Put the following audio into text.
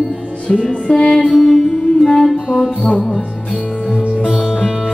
自然なこと。